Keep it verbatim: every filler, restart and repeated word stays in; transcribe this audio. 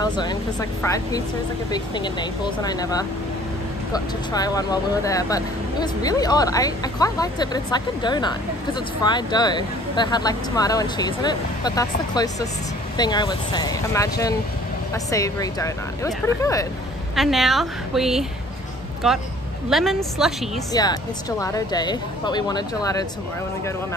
Calzone, because like fried pizza is like a big thing in Naples and I never got to try one while we were there, but it was really odd. I, I quite liked it, but it's like a donut because it's fried dough that had like tomato and cheese in it. But that's the closest thing I would say. Imagine a savory donut. It was Yeah. pretty good. And now we got lemon slushies. Yeah, it's gelato day, but we wanted gelato tomorrow when we go to a